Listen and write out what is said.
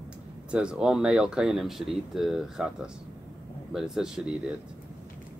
It says all male kayanim should eat the chatas, but it says should eat it.